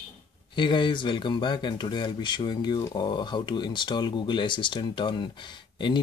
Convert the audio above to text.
Hey guys, welcome back, and today I'll be showing you how to install Google Assistant on any